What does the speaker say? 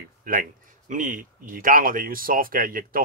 0。咁而家我哋要 solve 嘅亦都。